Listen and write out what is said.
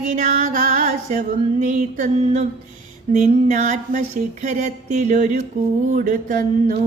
ചിറകിനാകാശവും നീ തന്നു, നിന്നാത്മശിഖരത്തിലൊരു കൂട് തന്നു.